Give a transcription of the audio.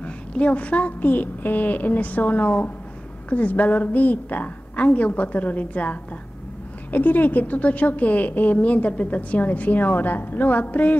Li ho fatti e ne sono così sbalordita, anche un po' terrorizzata. E direi che tutto ciò che è mia interpretazione finora l'ho appreso.